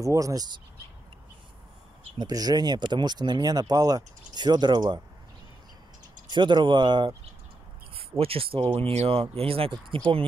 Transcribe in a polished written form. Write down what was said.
Тревожность, напряжение, потому что на меня напала Федорова. Федорова, отчество у нее, я не знаю, как, не помню.